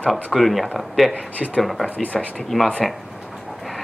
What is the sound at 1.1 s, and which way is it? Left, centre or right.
Speech, left.